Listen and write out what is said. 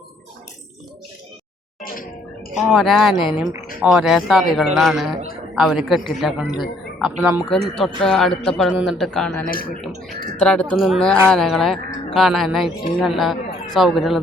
ഓരോ ആനേനെയും ഓരോ തറികളിലാണ് അവർ കെട്ടിയിട്ടേക്കുന്നത്. അപ്പം നമുക്ക് തൊട്ട് അടുത്ത പോലെ നിന്നിട്ട് കാണാനായിട്ട് പറ്റും. ഇത്ര അടുത്ത് നിന്ന് ആനകളെ കാണാനായിട്ട് നല്ല സൗകര്യമുള്ളത്.